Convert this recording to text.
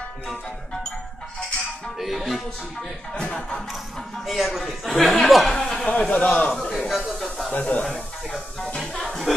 エビ。ややこしいです。うまっ。ナイス。